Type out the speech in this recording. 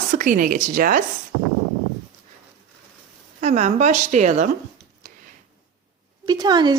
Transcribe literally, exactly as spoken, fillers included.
Sık iğne geçeceğiz. Hemen başlayalım. Bir tane.